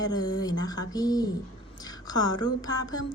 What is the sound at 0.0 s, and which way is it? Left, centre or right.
Speech, centre.